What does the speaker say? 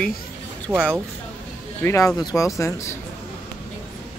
$3.12. $3.12.